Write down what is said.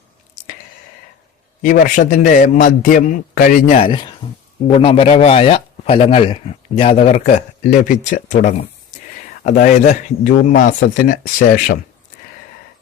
ഈ വർഷത്തിന്റെ മധ്യം കഴിഞ്ഞാൽ ഗുണപരമായ ഫലങ്ങൾ ജാതകർക്ക് ലഭിച്ച് തുടങ്ങും. അതായത് ജൂൺ മാസത്തിന് ശേഷം.